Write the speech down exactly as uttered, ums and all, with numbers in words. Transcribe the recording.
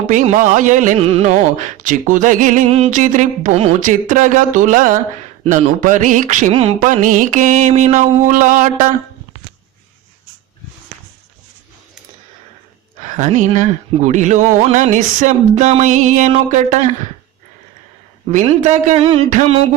మాయలెన్నో చిక్కుదగిలించి త్రిప్పుము చిత్రగతుల నను పరీక్షింప నీకేమి నవ్వులాట. అనిన గుడిలోన నిశ్శబ్దమయ్యనొకట వింతకంఠము.